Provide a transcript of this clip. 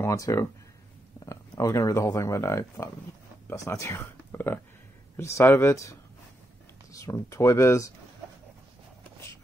Want to. I was going to read the whole thing, but I thought best not to. But here's the side of it. This is from Toy Biz.